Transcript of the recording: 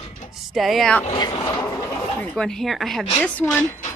Stay out. I'm going here. I have this one.